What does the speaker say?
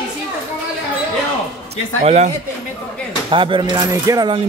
Hola. Ah, pero mira, ni siquiera lo han